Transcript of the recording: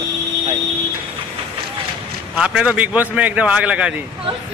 आपने तो big boss में एकदम आग लगा दी।